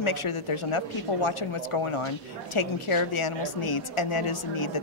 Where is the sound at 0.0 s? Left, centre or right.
Left.